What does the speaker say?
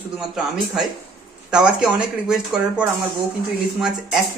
শুধুমাত্র আমি খাই। তাও আজকে অনেক রিকোয়েস্ট করার পর আমার বউ কিন্তু ইলিশ মাছ এক